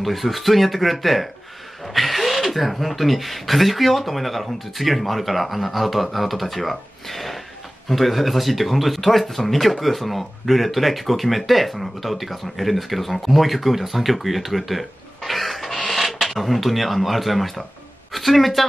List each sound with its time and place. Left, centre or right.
0.0 s speech: centre